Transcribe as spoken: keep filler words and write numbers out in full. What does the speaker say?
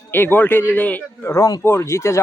এই গোলটি দিলে রংপুর জিতে যাবে।